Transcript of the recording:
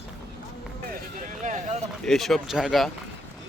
এইসব জায়গা।